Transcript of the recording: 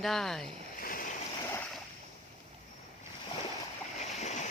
ได้